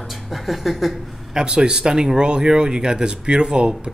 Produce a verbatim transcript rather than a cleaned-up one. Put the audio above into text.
Absolutely stunning roll here. You got this beautiful.